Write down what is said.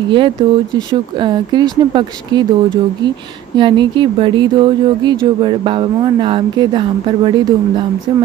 यह दोज कृष्ण पक्ष की दोज होगी, यानी कि बड़ी दोज होगी, जो बाबा मोहन राम के धाम पर बड़ी धूमधाम से।